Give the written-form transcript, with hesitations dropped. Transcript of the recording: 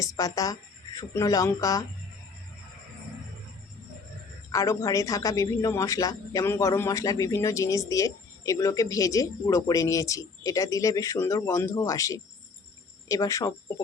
তেজপাতা, শুকনো লঙ্কা, আরও ঘরে থাকা বিভিন্ন মশলা, যেমন গরম মশলার বিভিন্ন জিনিস দিয়ে এগুলোকে ভেজে গুঁড়ো করে নিয়েছি। এটা দিলে বেশ সুন্দর গন্ধও আসে। এবার সব।